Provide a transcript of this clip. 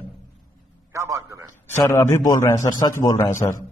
क्या बात कर रहे हैं? सर अभी बोल रहे हैं सर, सच बोल रहे हैं सर।